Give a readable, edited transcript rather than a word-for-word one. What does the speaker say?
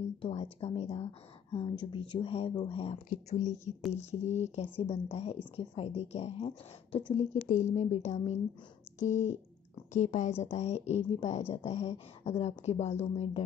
तो आज का मेरा जो वीडियो है वो है आपके चूल्हे के तेल के लिए ये कैसे बनता है, इसके फ़ायदे क्या हैं। तो चूल्हे के तेल में विटामिन के पाया जाता है, ए भी पाया जाता है। अगर आपके बालों में।